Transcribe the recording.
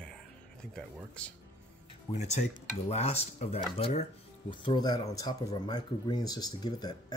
I think that works. We're gonna take the last of that butter. We'll throw that on top of our microgreens just to give it that